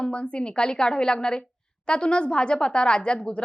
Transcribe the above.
निकाली काढावी लागणार आहे. त्यातूनच भाजप आता राज्यात गुजरात.